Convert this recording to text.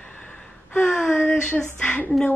There's just no